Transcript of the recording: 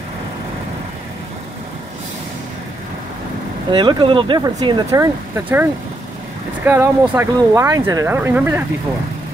And they look a little different seeing the turn, it's got almost like little lines in it. I don't remember that before.